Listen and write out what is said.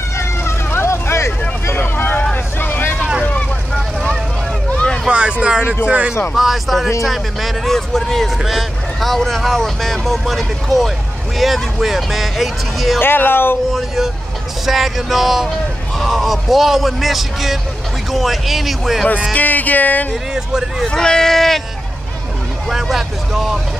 Hey. 5 Star Entertainment. 5 Star Entertainment, man. It is what it is, man. Howard and Howard, man. Mo Money McCoy. We everywhere, man. ATL, Hello. California, Saginaw, Baldwin, Michigan. We going anywhere, Muskegon. Man. It is what it is. Flint. Man. Grand Rapids, dog.